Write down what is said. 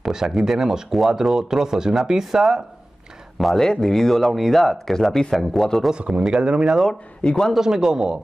Pues aquí tenemos 4 trozos de una pizza, ¿vale? Divido la unidad, que es la pizza, en 4 trozos, como indica el denominador. ¿Y cuántos me como?